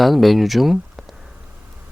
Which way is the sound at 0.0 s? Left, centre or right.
Centre.